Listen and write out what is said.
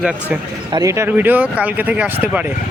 যাচ্ছে। আর এটার ভিডিও কালকে থেকে আসতে পারে।